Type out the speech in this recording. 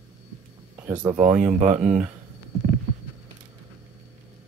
Here's the volume button.